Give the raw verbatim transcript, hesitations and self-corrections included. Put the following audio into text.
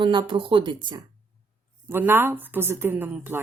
Вона проходиться. Вона в позитивному плані.